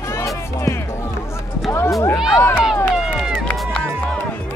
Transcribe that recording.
Flying bodies.